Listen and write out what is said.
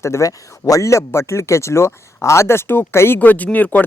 ಇದ್ದಾವೆ. ಒಳ್ಳೆ ಬಟ್ಲು ಕೆಚ್ಚಲು. ಆದಷ್ಟು ಕೈ ಗೊಜ್ಜು ನೀರು.